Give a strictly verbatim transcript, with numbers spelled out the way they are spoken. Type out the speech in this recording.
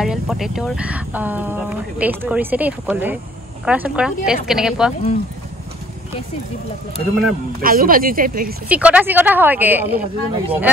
Viral পটেটোৰ test কৰিছে দেই সকলোৱে। কৰাচোন কৰা, টেষ্ট কেনেকৈ পোৱা? এইটো মানে আলু ভাজি টাইপ লাগিছে। চিকটা চিকটা হয়গে।